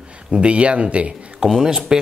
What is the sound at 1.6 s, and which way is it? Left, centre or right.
Speech, centre.